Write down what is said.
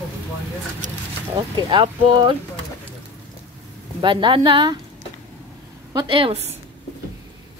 Okay, apple. Banana. What else?